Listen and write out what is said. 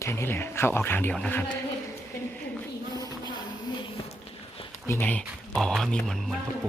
แค่นี้แหละ เข้าออกทางเดียวนะครับ นี่ไง อ๋อ มีเหมือนพระปู